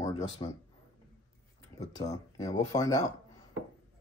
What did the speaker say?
More adjustment. But yeah, we'll find out.